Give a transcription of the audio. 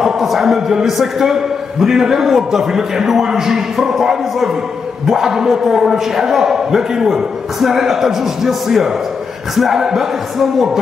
خطه عمل ديال les secteurs، بغينا غير موظفين ما كيعملوا والو، يجيو يفرقوا على les avis بواحد الموتور ولا بشي حاجة، ما كاين والو. خصنا على الأقل جوج ديال السيارات، خصنا على باقي خصنا الموظف.